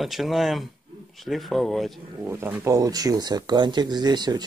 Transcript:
Начинаем шлифовать. Вот он получился кантик здесь.